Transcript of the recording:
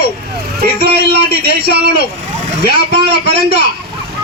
Israel లాంటి దేశాలను వ్యాపార పరంగా.